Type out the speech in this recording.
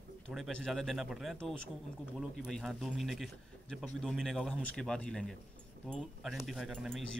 थोड़े पैसे ज़्यादा देना पड़ रहे हैं, तो उसको उनको बोलो कि भाई हाँ 2 महीने के, जब पपी 2 महीने का होगा हम उसके बाद ही लेंगे, तो आइडेंटिफाई करने में ईजी।